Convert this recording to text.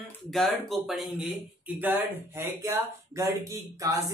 गर्ड को पढ़ेंगे कि गर्ड है क्या, गर्ड की काजेज।